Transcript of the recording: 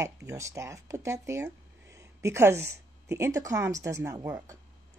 Your staff put that there? Because the intercoms does not work.